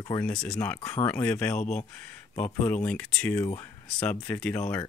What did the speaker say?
Recording this is not currently available, but I'll put a link to sub $50